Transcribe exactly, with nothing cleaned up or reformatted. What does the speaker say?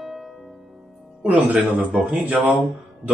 Urząd Rejonowy w Bochni działał do